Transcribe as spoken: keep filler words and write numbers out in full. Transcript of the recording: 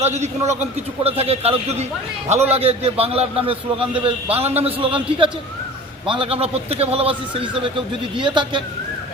যদি কোনো রকম কিছু করে থাকে, কারোর যদি ভালো লাগে যে বাংলার নামে স্লোগান দেবে, বাংলার নামে স্লোগান ঠিক আছে, বাংলাকে আমরা প্রত্যেকে ভালোবাসি, সেই হিসেবে কেউ যদি দিয়ে থাকে।